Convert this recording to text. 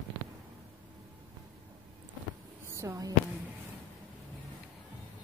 So, ayan.